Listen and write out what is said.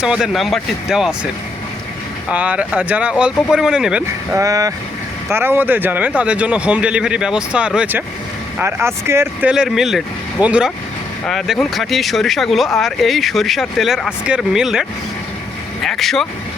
আমাদের নাম্বারটি দেওয়া আছে। আর যারা অল্প পরিমাণে নেবেন তারাও আমাদের জানাবেন, তাদের জন্য হোম ডেলিভারি ব্যবস্থা রয়েছে। আর আজকের তেলের মিল রেট বন্ধুরা দেখুন খাঁটি সরিষাগুলো, আর এই সরিষার তেলের আজকের মিল রেট 100।